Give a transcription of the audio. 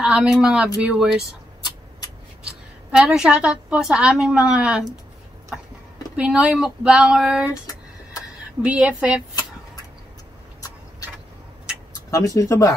Aming mga viewers. Pero shoutout po sa aming mga Pinoy Mukbangers, BFF. Tamis nito ba?